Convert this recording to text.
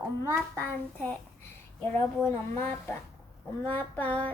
엄마 아빠한테 여러분 엄마 아빠.